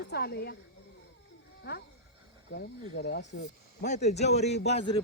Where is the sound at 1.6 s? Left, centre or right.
Left.